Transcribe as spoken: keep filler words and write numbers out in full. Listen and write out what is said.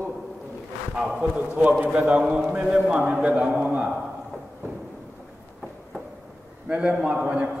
啊，或者错明白当我没来嘛明白当我啊，没来嘛的话呢。